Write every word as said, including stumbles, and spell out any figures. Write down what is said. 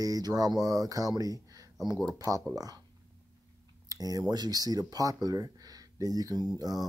Drama, comedy. I'm gonna go to popular. And once you see the popular, then you can um,